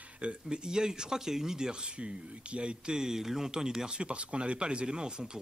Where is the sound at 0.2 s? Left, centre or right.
Right.